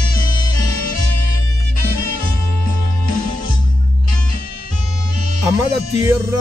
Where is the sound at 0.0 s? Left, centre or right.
Left.